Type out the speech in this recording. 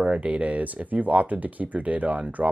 Our data is. If you've opted to keep your data on